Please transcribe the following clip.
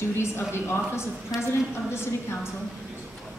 Duties of the office of President of the City Council.